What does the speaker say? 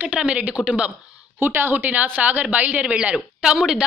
వెంకట్రామిరెడ్డి కుటుంబం. హుటాహుటిన సాగర్ బయలుదేరి వెళ్లారు. తమ్ముడి.